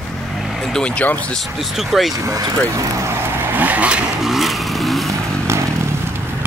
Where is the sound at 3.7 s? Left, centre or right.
Right.